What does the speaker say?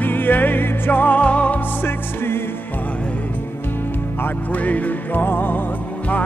The age of 65, I pray to God.